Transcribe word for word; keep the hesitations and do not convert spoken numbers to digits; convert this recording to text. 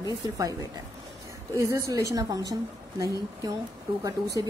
आगे फिर five eight है। तो is this relation a function? नहीं, क्यों? टू का टू से भी।